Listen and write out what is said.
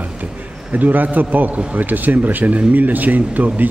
È durato poco perché sembra che nel 1118